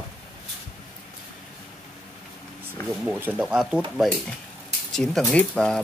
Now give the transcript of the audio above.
Sử dụng bộ chuyển động Atus 7 9 tầng lít và.